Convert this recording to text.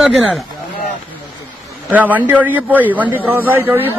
വണ്ടി ഒഴുകിപ്പോയി, വണ്ടി ക്രോസ് ആയിട്ട് ഒഴുകി.